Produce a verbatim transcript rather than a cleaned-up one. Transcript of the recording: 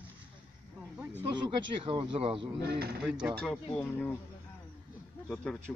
То Сукачиха он зразу. І- Бендюка помню, Татарчука.